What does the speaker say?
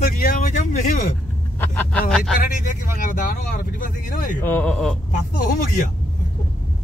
ගියා මචං මෙහෙම. අර රයිට් කරන්නේ දැක්කේ මං අර දානවා අර පිටිපස්සෙන් එනවා ඒක. ඔව් ඔව් ඔව්. පස්ස ඔහොම ගියා.